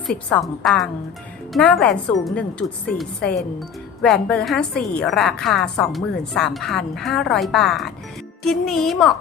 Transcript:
12 ตังค์หน้าแหวนสูง 1.4 เซน แหวนเบอร์ 54 ราคา 23,500 บาท ชิ้นนี้เหมาะ